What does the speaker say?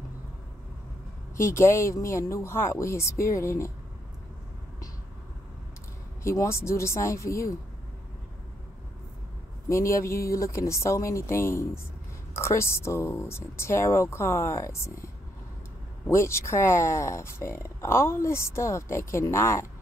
He gave me a new heart with his spirit in it. He wants to do the same for you. Many of you, you look into so many things. Crystals and tarot cards and witchcraft and all this stuff that cannot